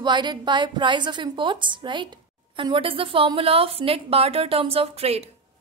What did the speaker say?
Divided by price of imports, right? And what is the formula of net barter terms of trade?